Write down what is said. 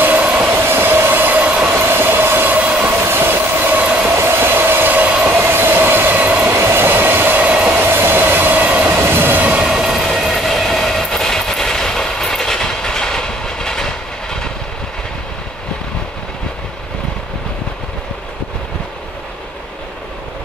(no speech)